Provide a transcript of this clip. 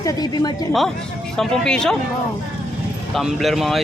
Sa TV Mart yan. Ha? 10 piso? Oo. Tumbler, mga.